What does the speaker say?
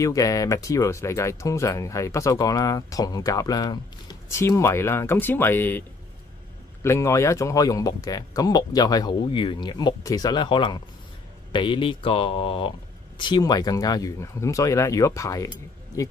嘅 materials 嚟計，通常係不鏽鋼啦、銅夾啦、纖維啦。咁纖維另外有一種可以用木嘅，咁木又係好軟嘅，木其實咧可能比呢個纖維更加軟。咁所以咧，如果排呢